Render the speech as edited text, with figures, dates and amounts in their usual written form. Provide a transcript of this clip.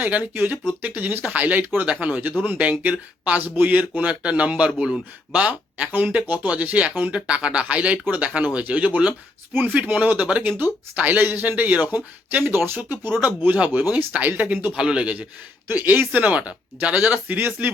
এখানে কি হয়েছে, প্রত্যেকটা জিনিসকে হাইলাইট করে দেখানো হয়েছে। ধরুন ব্যাংকের পাসবইয়ের কোনো একটা নাম্বার বলুন, বা অ্যাকাউন্টে কত আছে সেই অ্যাকাউন্টের টাকাটা হাইলাইট করে দেখানো হয়েছে। ওই যে বললাম স্পুন ফিট মনে হতে পারে, কিন্তু স্টাইলাইজেশনটাই এরকম যে আমি দর্শককে পুরোটা বোঝাবো, এবং এই স্টাইলটা কিন্তু ভালো লেগেছে। তো এই সিনেমাটা যারা যারা সিরিয়াসলি